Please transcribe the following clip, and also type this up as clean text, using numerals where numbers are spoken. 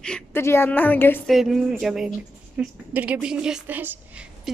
Dur yandan gösterelim göbeğini. Dur göbeğini göster.